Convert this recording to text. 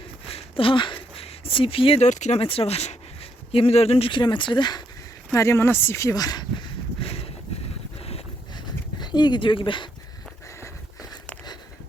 Daha CP'ye 4 kilometre var. 24. kilometrede Meryem Ana CP var. İyi gidiyor gibi.